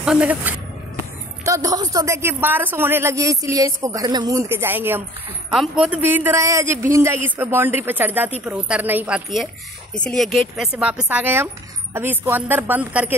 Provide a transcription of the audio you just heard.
तो दोस्तों देखिए बारिश होने लगी है, इसलिए इसको घर में मूंद के जाएंगे हम। हम खुद भींग रहे हैं जी, भींग जाएगी, इस पे बाउंड्री पे चढ़ जाती पर उतर नहीं पाती है, इसलिए गेट पे से वापस आ गए हम। अभी इसको अंदर बंद करके।